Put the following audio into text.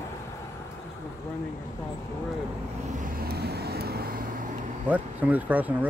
Just was running across the road. What? Somebody's crossing the road?